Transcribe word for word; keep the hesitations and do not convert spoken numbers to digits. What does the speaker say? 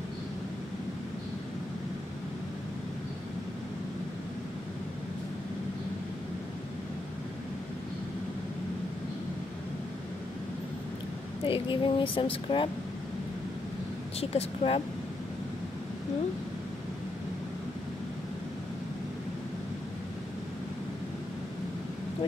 Are you giving me some scrub? Chica scrub? Hmm? What